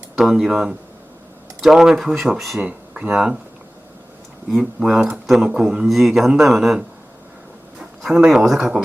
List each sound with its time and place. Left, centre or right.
0.2 s speech: centre
2.6 s speech: centre
4.4 s speech: centre